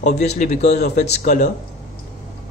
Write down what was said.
Obviously because of its color.